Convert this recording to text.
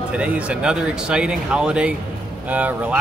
Today is another exciting holiday relaxing.